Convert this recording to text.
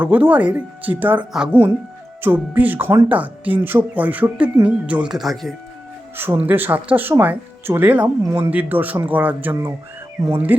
স্বর্গদ্বারের চিতার আগুন 24 ঘন্টা 365 দিনই জ্বলতে থাকে। সন্ধ্যে 7টার সময় চলে এলাম মন্দির দর্শন করার জন্য। মন্দির।